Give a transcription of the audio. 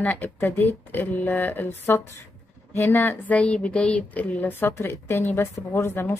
أنا ابتديت السطر هنا زي بداية السطر التاني بس بغرزة نص.